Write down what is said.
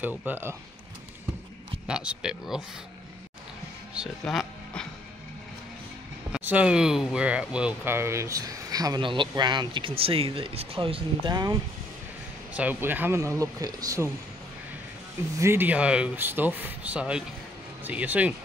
Feel better. That's a bit rough. So that. So we're at Wilko's having a look round. You can see that it's closing down. So we're having a look at some video stuff. So see you soon.